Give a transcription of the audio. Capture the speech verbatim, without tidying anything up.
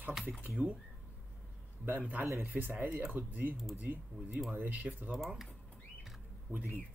حرف ال Q، بقى متعلم ال face عادي. اخد دي ودي ودي وأنا دايس shift طبعا و delete.